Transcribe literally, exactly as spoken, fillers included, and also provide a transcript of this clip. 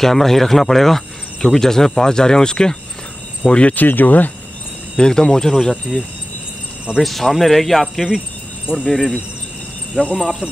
Camera ही रखना पड़ेगा क्योंकि जैसे मैं पास जा रहा हूँ इसके, और ये चीज़ जो है एकदम ओझल हो जाती है। अभी सामने रहेगी आपके भी और मेरे भी। देखो मैं आपसे।